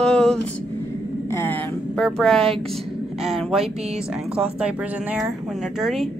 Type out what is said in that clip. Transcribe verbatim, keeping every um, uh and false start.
Clothes and burp rags and wipies and cloth diapers in there when they're dirty.